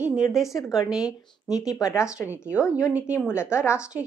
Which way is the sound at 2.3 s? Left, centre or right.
Right.